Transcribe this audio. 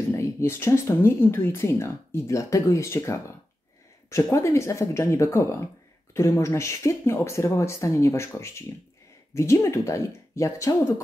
Jest często nieintuicyjna i dlatego jest ciekawa. Przykładem jest efekt Dżanibekowa, który można świetnie obserwować w stanie nieważkości. Widzimy tutaj, jak ciało